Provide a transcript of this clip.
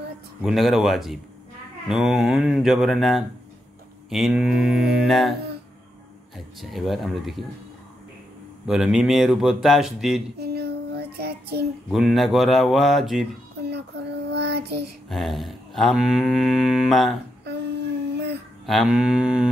গুন্না করা ওয়াজিব। নুন জবর না, ইন্না। আচ্ছা, এবার আমরা দেখি, বলো মিমের উপর তাসদিদ, গুন্না করা ওয়াজিব। হ্যাঁ, আম্মা।